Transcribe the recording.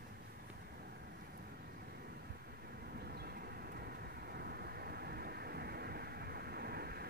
(no speech)